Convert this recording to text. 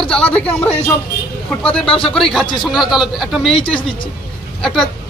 জ্বালা থেকে আমরা এসব ফুটপাতের ব্যবসা করেই খাচ্ছি, সংসার চালাতে। একটা মেয়ে চেষ দিচ্ছি, একটা।